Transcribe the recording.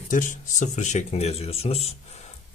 0 şeklinde yazıyorsunuz.